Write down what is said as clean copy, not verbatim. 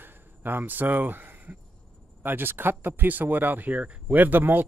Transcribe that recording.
So I just cut the piece of wood out here with the